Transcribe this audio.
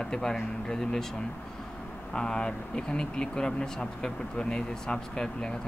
পারেন রেজুলেশন। আর এখানে ক্লিক করে আপনি সাবস্ক্রাইব করতে পারেন, এই যে সাবস্ক্রাইব লেখা।